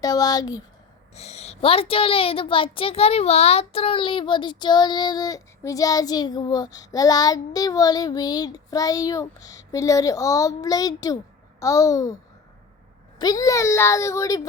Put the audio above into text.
വാങ്ങി. പടച്ചോനെ, ഇത് പച്ചക്കറി മാത്രമുള്ള ഈ പൊതിച്ചോറിന്ന് വിചാരിച്ചിരിക്കുമ്പോൾ നല്ല അടിപൊളി മീൻ ഫ്രൈയും പിന്നെ ഒരു ഓംലേറ്റും. ഓ, പിന്നെ എല്ലാതും കൂടി.